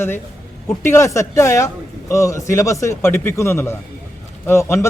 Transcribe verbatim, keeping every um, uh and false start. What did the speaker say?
കുട്ടികളെ സെറ്റായ സിലബസ് പഠിപ്പിക്കുന്നു എന്നുള്ളതാണ്. ഏഹ് ഒൻപത്.